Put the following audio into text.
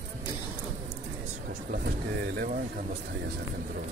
Cos plazos que levan, cando estaría ese centro?